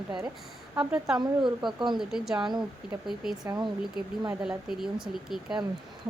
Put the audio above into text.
அப்புறம் தமிழ் ஒரு பக்கம் வந்துட்டு ஜானு கிட்ட போய் பேசுகிறாங்க. உங்களுக்கு எப்படிம்மா இதெல்லாம் தெரியும்னு சொல்லி கேட்க,